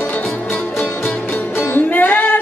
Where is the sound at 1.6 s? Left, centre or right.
Left.